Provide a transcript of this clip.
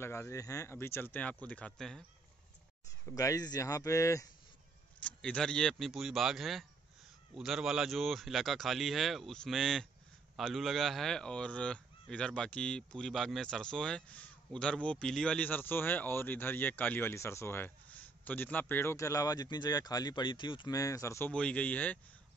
लगा रहे हैं। अभी चलते हैं, आपको दिखाते हैं। तो गाइस यहाँ पे इधर ये अपनी पूरी बाग है, उधर वाला जो इलाका खाली है उसमें आलू लगा है और इधर बाकी पूरी बाग में सरसों है। उधर वो पीली वाली सरसों है और इधर ये काली वाली सरसों है। तो जितना पेड़ों के अलावा जितनी जगह खाली पड़ी थी उसमें सरसों बोई गई है।